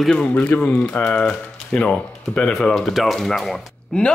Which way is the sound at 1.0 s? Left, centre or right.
Left.